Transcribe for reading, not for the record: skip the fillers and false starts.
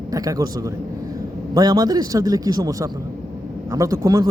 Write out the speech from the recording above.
টাকা খরচ করে। ভাই, আমাদের স্টার দিলে কী সমস্যা আপনারা? আমরা তো কমেন্ট।